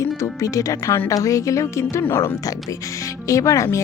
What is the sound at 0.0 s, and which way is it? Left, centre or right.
A woman's voice, left.